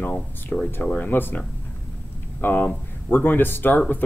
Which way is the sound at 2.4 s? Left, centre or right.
Left.